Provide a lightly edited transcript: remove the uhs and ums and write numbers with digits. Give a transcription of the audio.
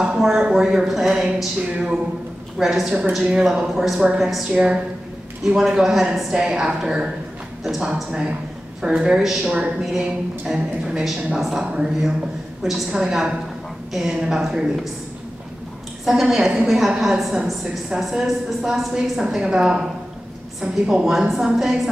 Sophomore or you're planning to register for junior level coursework next year, you want to go ahead and stay after the talk tonight for a very short meeting and information about sophomore review, which is coming up in about 3 weeks. Secondly, I think we have had some successes this last week, something about some people won something.